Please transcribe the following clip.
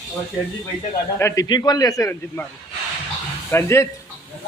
હવે શેરજી પૈસા કાઢા. ટિફિન કોણ લેશે રંજીત મારું? રંજીત.